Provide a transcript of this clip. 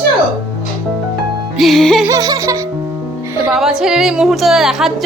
তো বাবা ছেলের এই মুহূর্তটা দেখার।